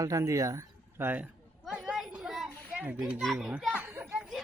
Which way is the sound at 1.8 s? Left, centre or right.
Centre.